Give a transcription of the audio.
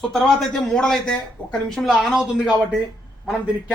So తర్వాత అయితే model అయితే ఒక్క నిమిషంలో ఆన్ అవుతుంది కాబట్టి మనం దీన్ని.